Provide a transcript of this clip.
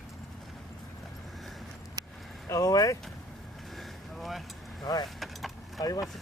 LOA? LOA. All right. How you want to